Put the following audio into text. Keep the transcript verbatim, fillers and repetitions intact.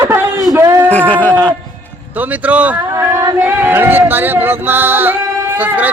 તો મિત્રો, રણજીત બારિયા બ્લોગમાં સબસ્ક્રાઇબ.